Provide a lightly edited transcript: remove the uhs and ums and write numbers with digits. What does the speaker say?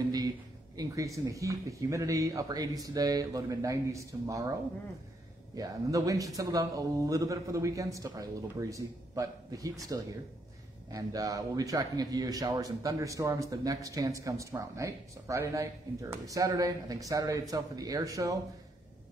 Windy, increasing the heat, the humidity, upper 80s today, low to mid 90s tomorrow. Yeah, and then the wind should settle down a little bit for the weekend. Still probably a little breezy, but the heat's still here. And we'll be tracking a few showers and thunderstorms. The next chance comes tomorrow night, so Friday night into early Saturday. I think Saturday itself for the air show.